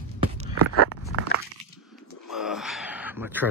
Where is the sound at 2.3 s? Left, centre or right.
Centre.